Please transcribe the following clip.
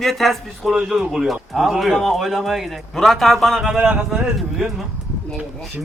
Diye ters psikoloji uyguluyor. Tamam o zaman oylamaya gidelim. Murat abi bana kamera arkasında ne dedi biliyor musun? Ne dedi? Şimdi.